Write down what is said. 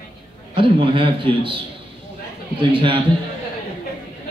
I didn't want to have kids, but things happen.